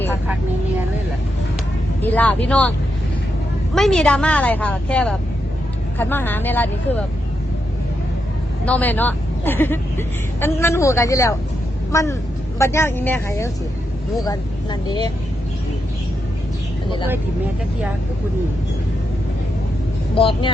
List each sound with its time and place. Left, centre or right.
2.0 s a woman's voice: centre
3.8 s a woman's voice: centre
8.6 s a woman's voice: centre
20.1 s speech: centre